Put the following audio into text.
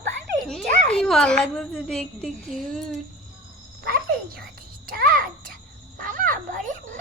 কি ভালো লাগতেছে দেখতে, কিউট। মামা বাড়ি।